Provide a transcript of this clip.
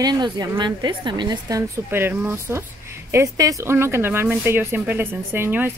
Miren los diamantes, también están súper hermosos. Este es uno que normalmente yo siempre les enseño. Es